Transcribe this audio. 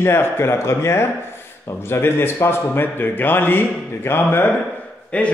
Que la première. Donc, vous avez de l'espace pour mettre de grands lits, de grands meubles. Et je